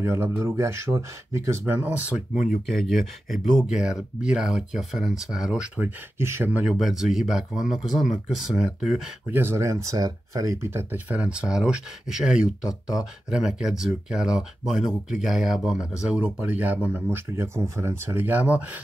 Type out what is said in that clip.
Labdarúgásról, miközben az, hogy mondjuk egy blogger bírálhatja a Ferencvárost, hogy kisebb-nagyobb edzői hibák vannak, az annak köszönhető, hogy ez a rendszer felépített egy Ferencvárost, és eljuttatta remek edzőkkel a Bajnokok Ligájába, meg az Európa Ligába, meg most ugye a Konferencia Ligába.